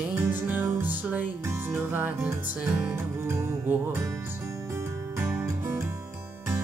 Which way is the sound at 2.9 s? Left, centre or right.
Right.